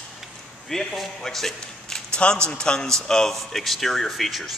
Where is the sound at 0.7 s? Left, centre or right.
Centre.